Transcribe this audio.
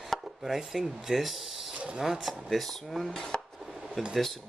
But I think this, not this one, but this would